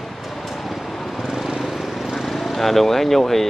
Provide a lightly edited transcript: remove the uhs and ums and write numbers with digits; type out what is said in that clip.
Đường Nguyễn Thái Nhu thì